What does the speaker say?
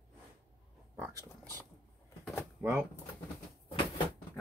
Boxed ones. Well,